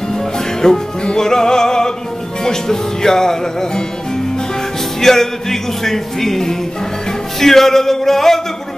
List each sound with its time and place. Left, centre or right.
0.1 s music: centre
5.0 s music: centre